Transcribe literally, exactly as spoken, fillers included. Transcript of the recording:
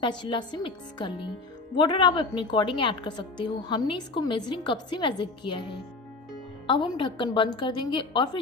Spatula से mix कर लें। वाटर आप अपने अकॉर्डिंग ऐड कर सकते हो। हमने इसको मेजरिंग कप से मेजर किया है। अब हम ढक्कन बंद कर देंगे और फिर।